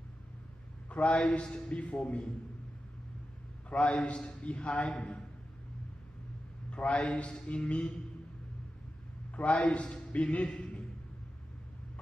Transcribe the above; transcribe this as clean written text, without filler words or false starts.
Christ before me, Christ behind me, Christ in me, Christ beneath me.